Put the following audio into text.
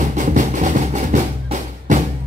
(no speech)